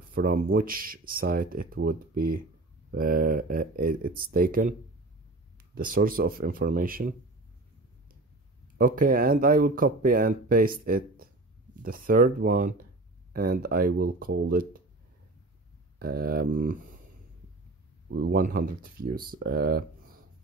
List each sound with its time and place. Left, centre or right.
0.1 s speech: right
5.8 s speech: right
8.7 s speech: right
16.0 s speech: right
18.1 s speech: right